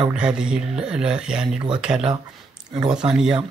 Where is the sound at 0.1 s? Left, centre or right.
Centre.